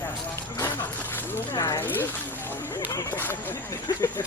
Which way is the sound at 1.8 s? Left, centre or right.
Left.